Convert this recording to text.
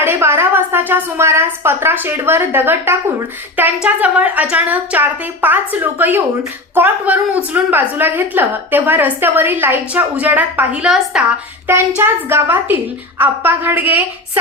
12:30 वाजताच्या सुमारास पत्रा शेडवर दगड टाकून त्यांच्याजवळ अचानक 4 ते 5 लोक येऊन कॉटवरून उचलून बाजूला घेतलं. तेव्हा रस्त्यावरील लाईटच्या उजेडात पाहिलं असता त्यांच्याच गावातील आप्पा घाडगे,